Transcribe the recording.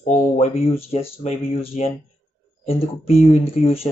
O, why we use S, why we use N, ఎందుకు P ఎందుకు use.